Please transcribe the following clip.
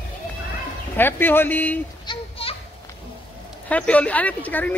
Happy Holi, happy Holi. अरे पिचकारी।